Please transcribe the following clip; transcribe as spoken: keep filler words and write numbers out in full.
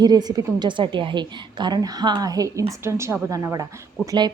ही recipe तुमच्यासाठी आहे, कारण हा आहे इन्स्टंट साबुदाणा वडा. कुठल्याही.